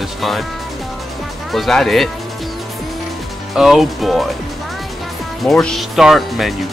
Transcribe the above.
This time. Was that it? Oh boy. More start menu.